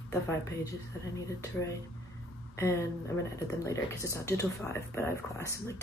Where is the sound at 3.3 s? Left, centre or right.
Centre.